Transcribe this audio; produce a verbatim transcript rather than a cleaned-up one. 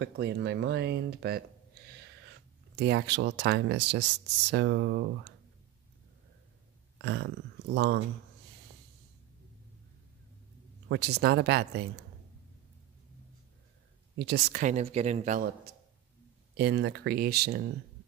Quickly in my mind, but the actual time is just so um, long, which is not a bad thing. You just kind of get enveloped in the creation.